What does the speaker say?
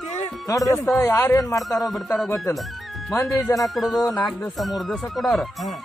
ನೋಡ್ ದೋಸ್ತ, ಯಾರ ಏನ್ ಮಾಡ್ತಾರೋ ಬಿಡ್ತಾರೋ ಗೊತ್ತಿಲ್ಲ. ಮಂದಿ ಜನ ಕುಡುದು 4 ದಿವಸ 3 ದಿವಸ ಕೊಡೋರು.